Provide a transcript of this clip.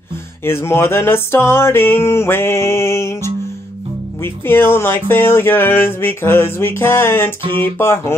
Is more than a starting wage. We feel like failures because we can't keep our home.